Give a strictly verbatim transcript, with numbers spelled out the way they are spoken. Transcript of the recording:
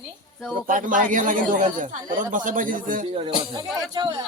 पाठ मागे घ्यायला लागेल दोघांचं, परत बसायला पाहिजे तिथं.